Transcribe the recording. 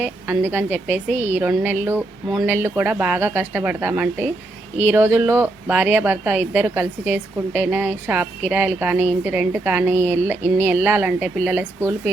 అందుకని చెప్పేసి ఈ 2 నెలలు 3 నెలలు కూడా బాగా కష్టపడతామంటే ఈ రోజుల్లో భార్యాభర్త ఇద్దరు కలిసి చేసుకుంటేనే షాప్ కిరాయిలు కానీ ఇంటి రెంట్ కానీ ఇన్ని వెళ్ళాలంటే పిల్లల స్కూల్.